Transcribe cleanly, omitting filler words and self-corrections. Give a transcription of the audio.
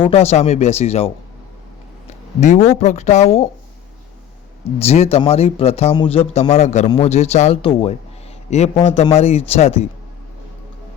ફોટા સામે બેસી જાઓ, દીવો પ્રગટાવો. જે તમારી પ્રથા મુજબ તમારા ઘરમાં જે ચાલતો હોય એ પણ તમારી ઈચ્છાથી.